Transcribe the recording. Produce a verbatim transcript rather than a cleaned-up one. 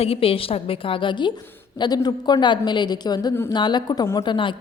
Paste ಆಗಬೇಕು. ಹಾಗಾಗಿ ಅದನ್ನು ರುಬ್ಕೊಂಡಾದಮೇಲೆ ಇದಕ್ಕೆ ಒಂದು ನಾಲ್ಕು ಟೊಮೊಟೊನ ಹಾಕಿ.